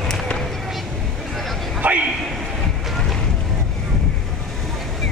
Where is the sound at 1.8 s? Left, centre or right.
Right.